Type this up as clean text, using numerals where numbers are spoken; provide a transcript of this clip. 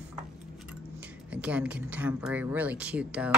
Again, contemporary, really cute though.